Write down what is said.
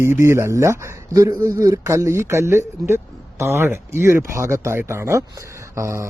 രീതിയിലല്ല. ഇതൊരു കല്ല്, ഈ കല്ലിന്റെ താഴെ ഈ ഒരു ഭാഗത്തായിട്ടാണ്.